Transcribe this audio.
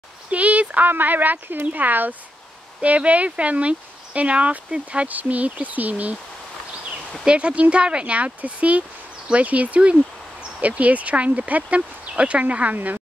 These are my raccoon pals. They're very friendly and often touch me to see me. They're touching Todd right now to see what he is doing, if he is trying to pet them or trying to harm them.